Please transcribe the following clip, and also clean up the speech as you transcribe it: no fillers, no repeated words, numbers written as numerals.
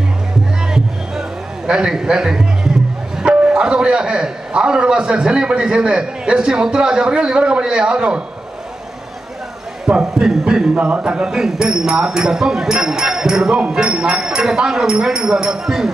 நன்றி நன்றி. அடுத்தபடியாக ஆல்ரவுண்ட் மாஸ்டர் செல்லியப்பட்டியை சேர்ந்த எஸ் டி முத்துராஜ் அவர்கள் இவர்கள் மணியிலே ஆல்ரவுண்ட். தின் தின்னா தக தின் தின்னா திடத்தம் தின் திடதோம் தின்னா திட தாங்கள் வேண்டுத தின்.